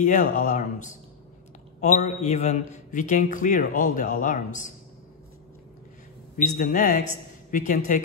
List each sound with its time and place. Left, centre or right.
0.0 s a man's voice: left
6.3 s a man's voice: left